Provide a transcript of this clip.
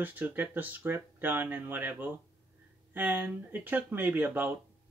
To get the script done and whatever. And it took maybe about